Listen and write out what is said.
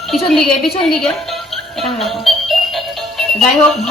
পিছন দিকে, পিছন দিকে, এখানে রাখো। যাই হোক।